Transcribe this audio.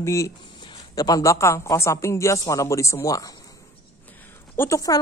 Di depan belakang, kalau samping dia warna bodi semua. Untuk velg.